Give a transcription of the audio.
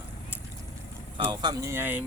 ເຂົ້າຄຳໃຫຍ່ໆ